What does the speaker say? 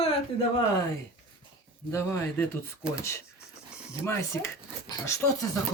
Ти давай. Давай, де тут скотч? Дімасік, а що це за